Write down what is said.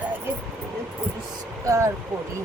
আগে তুলে পরিষ্কার করি।